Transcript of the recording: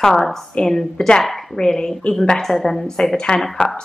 cards in the deck, really, even better than, say, the Ten of Cups.